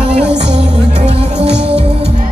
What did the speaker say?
Flowers on the gravel.